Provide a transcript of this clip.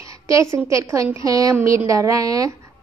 គេសង្កេតឃើញថាមានតារា